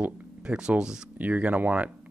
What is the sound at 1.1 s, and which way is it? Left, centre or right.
Speech, right.